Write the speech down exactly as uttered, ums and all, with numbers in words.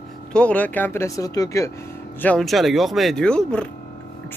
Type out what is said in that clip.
To'g'ri, kompressor toki ja unchalik yoqmaydi-yu, bir.